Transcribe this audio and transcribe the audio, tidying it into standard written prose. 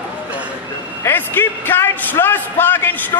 Es gibt keinen Schlosspark in Stuttgart.